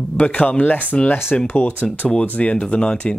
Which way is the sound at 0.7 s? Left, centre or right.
Left.